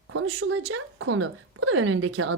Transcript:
Konuşulacak konu. Bu da önündeki.